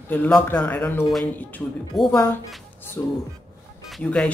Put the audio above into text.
The lockdown, I don't know when it will be over, so you guys.